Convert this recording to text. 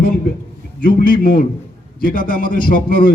এবং জুবলি মোড়, যেটাতে আমাদের স্বপ্ন রয়েছে।